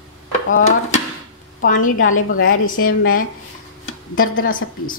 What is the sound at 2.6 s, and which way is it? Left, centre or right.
Speech, left.